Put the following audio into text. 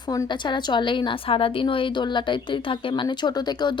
ফোনটা ছাড়া চলেই না, সারাদিন ও এই দোলনাটাতেই থাকে, মানে ছোটো থেকেও।